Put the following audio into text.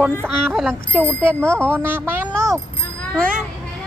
នស្អាតហើយឡើងខ្ជូតទៀតមើលរកណាបានលោកហ៎។